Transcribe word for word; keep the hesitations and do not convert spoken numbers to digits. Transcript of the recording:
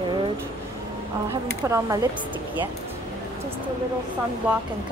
I haven't put on my lipstick yet. Just a little sunblock and.